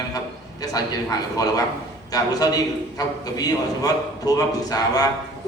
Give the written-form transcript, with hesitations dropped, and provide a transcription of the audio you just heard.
ครับแต่สารเกณฑ์ผ่านกับพอระวังการมื้อเช้านี้ครับก็มีอสมโทรมาปรึกษาว่า